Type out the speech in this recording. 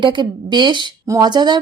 এটাকে বেশ মজাদার।